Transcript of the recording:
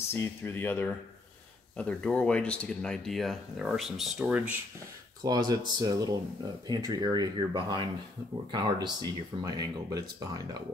See through the other doorway just to get an idea. There are some storage closets, a little pantry area here behind. Kind of hard to see here from my angle, but it's behind that wall.